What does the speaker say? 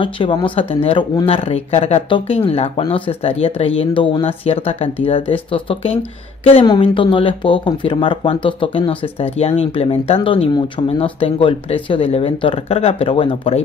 Noche vamos a tener una recarga token, la cual nos estaría trayendo una cierta cantidad de estos tokens, que de momento no les puedo confirmar cuántos tokens nos estarían implementando, ni mucho menos tengo el precio del evento de recarga, pero bueno, por ahí.